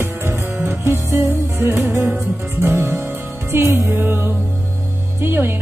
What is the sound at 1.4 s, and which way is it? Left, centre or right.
Music, right.